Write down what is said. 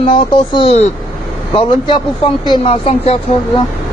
哦，都是老人家不方便嘛，上下车是吧？